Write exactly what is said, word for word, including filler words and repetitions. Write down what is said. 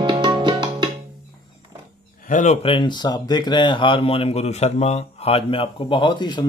Hello friends, आप देख रहे हैं हारमोनियम गुरु शर्मा। आज मैं आपको बहुत ही सुंदर।